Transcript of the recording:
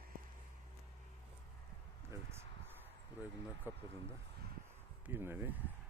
Evet. Burayı bunlar kapladığında bir nevi.